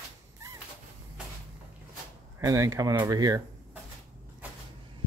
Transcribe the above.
And then coming over here.